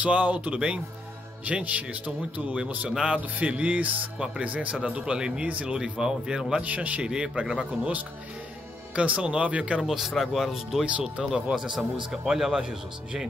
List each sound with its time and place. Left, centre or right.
0.0 s speech: right
2.9 s speech: centre
3.2 s speech: right
5.8 s speech: centre
6.6 s speech: right
7.0 s speech: centre
9.8 s speech: centre
10.9 s speech: right
11.5 s speech: centre